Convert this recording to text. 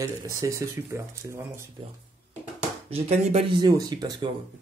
C'est super, c'est vraiment super. J'ai cannibalisé aussi parce que.